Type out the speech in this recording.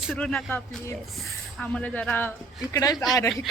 विसरू नका प्लीज. आम्हाला जरा इकडेच.